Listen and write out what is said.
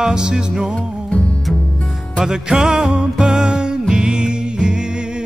House is known by the company.